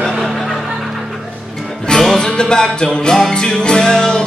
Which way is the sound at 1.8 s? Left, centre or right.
Centre.